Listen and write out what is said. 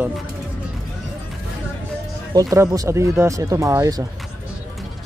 Ultra Boost Adidas, ito maayos ah.